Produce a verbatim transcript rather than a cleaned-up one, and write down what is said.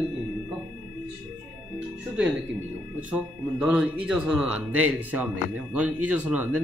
느낌입니까? should의 느낌이죠. 그렇죠? 그러면 너는 잊어서는 안 돼. 이렇게 시작하면 되겠네요. 너는 잊어서는 안 된다.